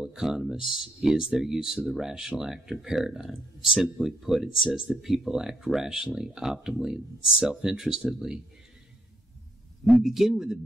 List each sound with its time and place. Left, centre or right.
0.0 s speech: centre
4.6 s speech: centre
9.8 s speech: centre